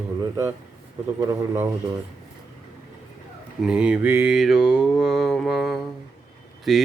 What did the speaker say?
হলো, এটা কত করা হলো নাও হতে পারে। নিবিড় আমার।